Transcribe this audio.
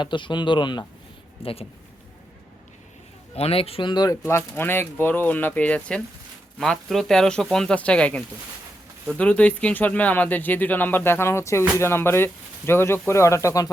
এত সুন্দর ওড়না দেখেন, অনেক সুন্দর প্লাস অনেক বড় ওড়না পেয়ে যাচ্ছেন মাত্র 1350 টাকায় কিন্তু। তো দ্রুত স্ক্রিনশট মেরে আমাদের যে দুটো নাম্বার দেখানো হচ্ছে ওই দুটো নাম্বারে যোগাযোগ করে অর্ডারটা কনফার্ম।